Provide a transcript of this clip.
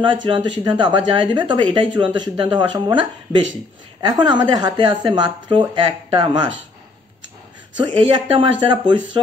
নয়, চূড়ান্ত সিদ্ধান্ত আবার জানিয়ে দিবে, তবে এটাই চূড়ান্ত সিদ্ধান্ত হওয়ার সম্ভাবনা বেশি। এখন আমাদের হাতে আছে মাত্র একটা মাস। সো এই একটা মাস যারা পরিশ্রম